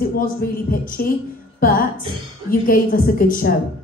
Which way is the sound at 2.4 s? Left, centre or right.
Left.